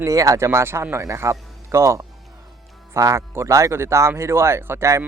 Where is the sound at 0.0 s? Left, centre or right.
Right.